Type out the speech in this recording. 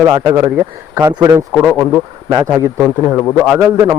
ಆಟಗಾರರಿಗೆ ಕಾನ್ಫಿಡೆನ್ಸ್ ಕೊಡೋ ಒಂದು ಮ್ಯಾಚ್ ಆಗಿತ್ತು ಅಂತಲೇ ಹೇಳ್ಬೋದು. ಅದಲ್ಲದೆ ನಮ್ಮ.